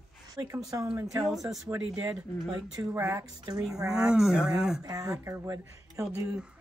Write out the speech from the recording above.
He comes home and tells us what he did, like 2 racks, 3 racks, or out back, or what he'll do.